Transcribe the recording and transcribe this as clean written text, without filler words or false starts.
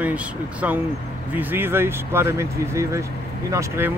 Que são visíveis, claramente visíveis, e nós queremos.